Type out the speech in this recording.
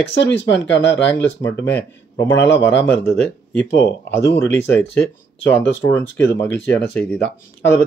X சர்வீஸ்மேனுக்கான rank list மட்டுமே ரொம்ப நாளாக வராமல் இருந்தது. இப்போது அதுவும் ரிலீஸ் ஆயிடுச்சு. ஸோ அந்த ஸ்டூடெண்ட்ஸ்க்கு இது மகிழ்ச்சியான செய்தி தான். அதை பற்றி.